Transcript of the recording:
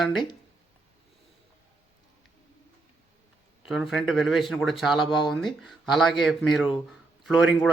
అండి. చూడండి, front elevation కూడా చాలా బాగుంది. అలాగే మీరు ఫ్లోరింగ్ కూడా.